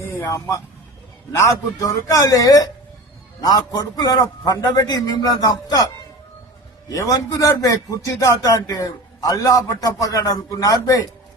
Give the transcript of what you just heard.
అమ్మ నాకు దొరకాలి, నా కొడుకుల పండబెట్టి మిమ్మల్ని చంపుతా. ఏమనుకున్నారు బే కుర్చీ తాత అంటే అల్లా పట్టపగడు అనుకున్నారు బే.